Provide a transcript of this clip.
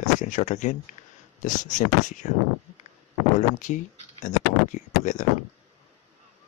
Screenshot again, just same procedure, volume key and the power key together.